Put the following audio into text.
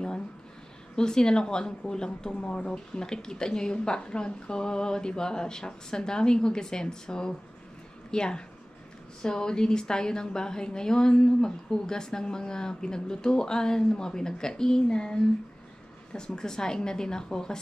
We'll see na lang kung anong kulang tomorrow. Nakikita nyo yung background ko, di ba? Shucks, ang daming hugasin. So, yeah. So, linis tayo ng bahay ngayon. Maghugas ng mga pinaglutuan, ng mga pinagkainan. Tapos magsasaing na din ako kasi